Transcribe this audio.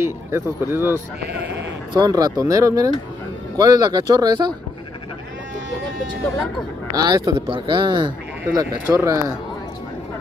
Estos perritos son ratoneros, miren. ¿Cuál es la cachorra esa? La que tiene el pechito blanco. Ah, esta de para acá. Esta es la cachorra.